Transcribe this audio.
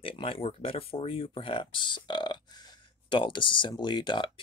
It might work better for you, perhaps doll disassembly.png.